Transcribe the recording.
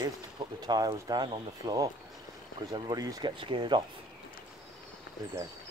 To put the tiles down on the floor, because everybody used to get scared off. They did.